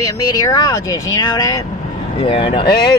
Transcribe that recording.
Be a meteorologist, you know that? Yeah, I know. Hey,